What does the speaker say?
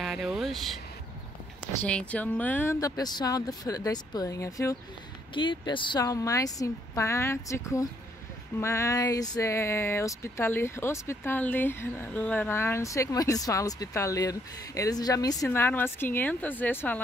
Hoje. Gente, amando o pessoal da Espanha, viu? Que pessoal mais simpático, mais hospitaleiro, não sei como eles falam hospitaleiro. Eles já me ensinaram umas 500 vezes falar.